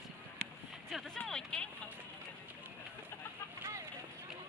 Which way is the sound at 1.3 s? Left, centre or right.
Centre.